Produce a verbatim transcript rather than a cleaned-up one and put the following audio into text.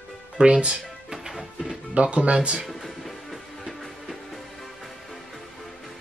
Print document.